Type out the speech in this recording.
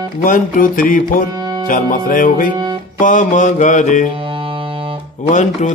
1 2 3 4, चार मात्राएं हो गई। प म ग रे, 1 2।